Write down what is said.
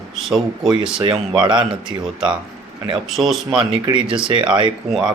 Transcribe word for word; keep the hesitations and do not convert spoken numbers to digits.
સૌ કોઈ સંયમવાળા નથી હોતા. અને અફસોસમાં નીકળી જશે આયખું.